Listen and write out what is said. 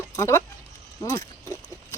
Mantap.